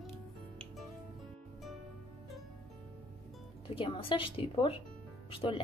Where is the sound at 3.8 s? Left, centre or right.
Centre.